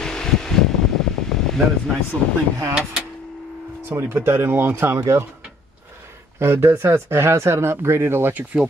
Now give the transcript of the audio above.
That is a nice little thing to have. Somebody put that in a long time ago. It has had an upgraded electric fuel